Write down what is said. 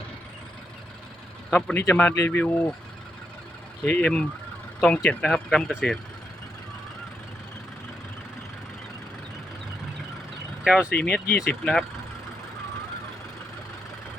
ครับวันนี้จะมารีวิว KM ตอง7นะครับดำเกษตร ยาว4เมตร20นะครับ